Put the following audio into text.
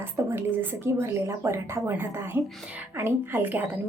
जास्त भरली, जसं की भरलेला पराठा बनत आहे आणि हलक्या हाताने.